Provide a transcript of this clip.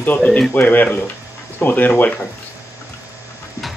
Todo tu team puede verlo. Es como tener wallhacks.